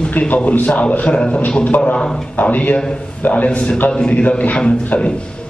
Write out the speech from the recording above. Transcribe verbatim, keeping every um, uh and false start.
دقيقة وكل ساعة، واخرها ثم شكون تبرع عليا باعلان استقالتي من إدارة الحملة الانتخابية.